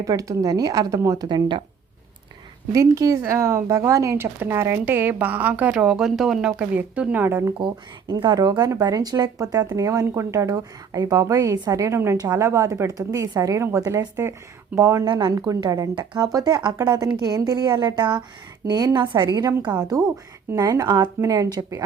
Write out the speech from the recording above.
పెడుతుందని అర్థమవుతుందంట. దీనికి భగవాన్ ఏం చెప్తున్నారంటే, బాగా రోగంతో ఉన్న ఒక వ్యక్తి ఉన్నాడు అనుకో, ఇంకా రోగాన్ని భరించలేకపోతే అతను ఏమనుకుంటాడు, అయ్యి బాబాయ్ ఈ శరీరం నన్ను చాలా బాధ పెడుతుంది, ఈ శరీరం వదిలేస్తే బాగుండని అనుకుంటాడంట. కాకపోతే అక్కడ అతనికి ఏం తెలియాలట, నేను నా శరీరం కాదు, నేను ఆత్మనే అని చెప్పి.